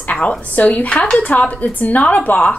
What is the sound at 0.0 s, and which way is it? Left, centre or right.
A woman's voice, left.